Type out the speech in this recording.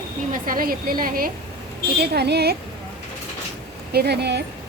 मी मसाला घेतलेला आहे. इथे धने आहेत, हे धने आहेत.